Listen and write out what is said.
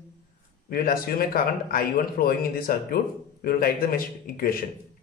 We will assume a current I1 flowing in the circuit. We will write the mesh equation.